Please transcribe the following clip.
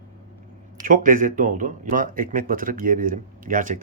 Çok lezzetli oldu. Buna ekmek batırıp yiyebilirim. Gerçekten.